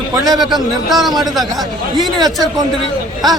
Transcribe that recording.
ಕೊಡಲೇಬೇಕಂತ ನಿರ್ಧಾರ ಮಾಡಿದಾಗ ಈಗ ನೀವು ಎಚ್ಚರ್ಕೊಂತೀರಿ.